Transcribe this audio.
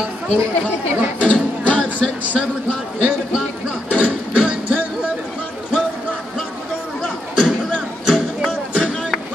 4 o'clock, rock. 5, 6, 7 o'clock, 8 o'clock, rock. 9, 10, 11 o'clock, 12 o'clock, rock. We're gonna rock around the clock tonight.